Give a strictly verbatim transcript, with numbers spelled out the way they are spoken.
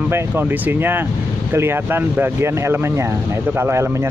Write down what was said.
Sampai kondisinya kelihatan bagian elemennya. Nah, itu kalau elemennya.